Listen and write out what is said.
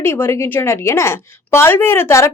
வருகின்றனர் என பல்வேறு தரப்பு.